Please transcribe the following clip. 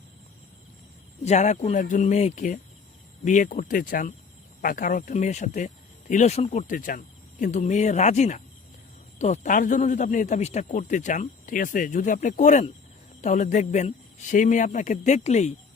যারা কোনো একজন মেয়েকে বিয়ে করতে চান বা কারো একটা মেয়ের সাথে রিলেশন করতে চান কিন্তু মেয়ে রাজি না, তো তার জন্য যদি আপনি এই তাবিজটা করতে চান, ঠিক আছে, যদি আপনি করেন তাহলে দেখবেন সেই মেয়ে আপনাকে দেখলেই।